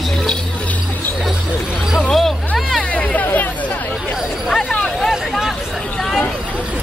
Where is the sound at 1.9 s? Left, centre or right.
Centre.